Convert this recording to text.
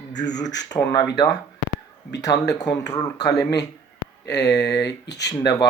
Düz uç tornavida. Bir tane de kontrol kalemi içinde var.